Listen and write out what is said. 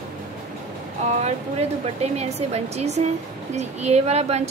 और पूरे दुपट्टे में ऐसे बंचेस हैं। ये वाला बंच।